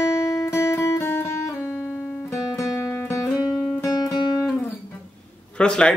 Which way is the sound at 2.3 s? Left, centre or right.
Left.